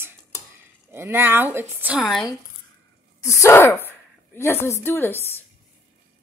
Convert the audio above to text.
And now it's time to serve. Yes, let's do this.